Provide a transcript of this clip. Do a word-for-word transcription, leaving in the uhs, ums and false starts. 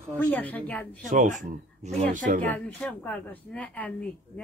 Bu yaşa gəlmişəm. Sağ olsun Bu yaşa jurnalistlər də. gəlmişəm qardaş, nə əmi, nə